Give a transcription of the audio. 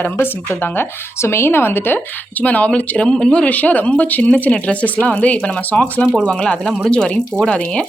ரொம்ப சிம்பிள் தாங்க. ஸோ மெயினாக வந்துட்டு சும்மா நார்மல். ரொம்ப இன்னொரு விஷயம், ரொம்ப சின்ன சின்ன ட்ரெஸ்ஸஸ்லாம் வந்து இப்போ நம்ம சாக்ஸ்லாம் போடுவாங்களா, அதெல்லாம் முடிஞ்ச வரையும் போடாதீங்க.